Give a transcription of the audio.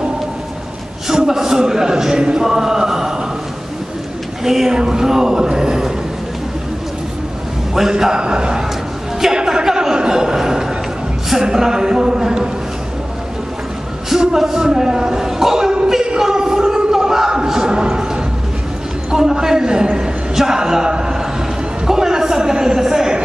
Su un vassoio d'argento. Ah, che orrore! Quel capo che attaccato al corpo sembrava enorme, sul vassoio era come un piccolo frutto marcio, con la pelle gialla come la sabbia del deserto.